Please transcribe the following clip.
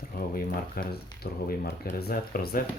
Торгової марки Розетка.